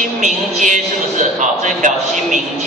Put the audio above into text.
新民街是不是？好，这条新民街。